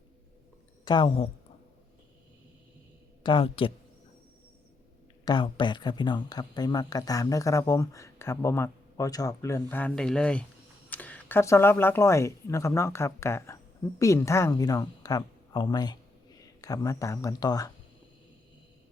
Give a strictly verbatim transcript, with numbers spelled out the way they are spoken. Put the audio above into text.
เก้าหก เก้าเจ็ด เก้าแปด ครับพี่น้องครับไปมักกะตามได้ครับผมครับบ่มักบ่ชอบเลื่อนผ่านได้เลย ครับสำหรับหลักร้อยนะครับเนาะครับกะมันปีนทางพี่น้องครับเอาไหม ครับมาตามกันต่อ